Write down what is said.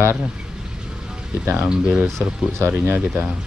Kita ambil serbuk sarinya, kita